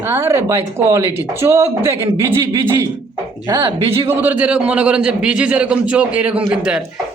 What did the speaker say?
আরে ভাই কোয়ালিটি, চোখ দেখেন, বিজি বিজি। হ্যাঁ, বিজি কবুতর যেরকম মনে করেন যে বিজি যেরকম চোখ এরকম কিন্তু আর।